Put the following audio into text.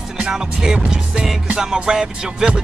And I don't care what you saying, cause I'ma ravage your village.